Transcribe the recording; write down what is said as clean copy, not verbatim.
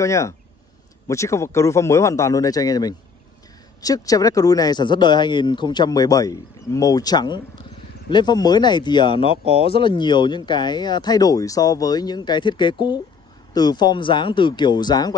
Nha. Một chiếc Cruze form mới hoàn toàn luôn đây cho anh em nhà mình. Chiếc Chevrolet Cruze này sản xuất đời 2017, màu trắng. Lên form mới này thì nó có rất là nhiều những cái thay đổi so với những cái thiết kế cũ, từ form dáng, từ kiểu dáng của.